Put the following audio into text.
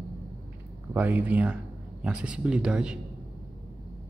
Vai vir em acessibilidade.